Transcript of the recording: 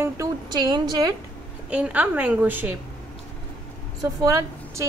To change it in a mango shape. So for a